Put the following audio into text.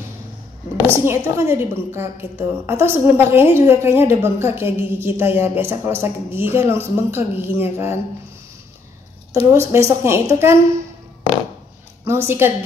Gusinya itu kan jadi bengkak gitu. Atau sebelum pakai ini juga kayaknya udah bengkak ya gigi kita ya. Biasa kalau sakit gigi kan langsung bengkak giginya kan. Terus besoknya itu kan mau sikat.